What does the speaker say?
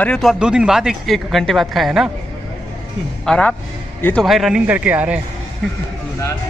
अरे तो आप 2 दिन बाद एक घंटे बाद खाए हैं ना? और आप ये तो भाई रनिंग करके आ रहे हैं।